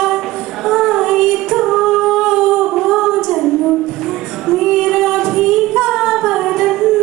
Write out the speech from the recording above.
आई तो जल उठा मेरा भीगा बदन।